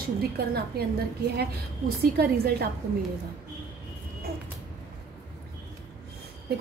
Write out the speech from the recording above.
शुद्धिकरण आपने अंदर किया है उसी का रिजल्ट आपको मिलेगा।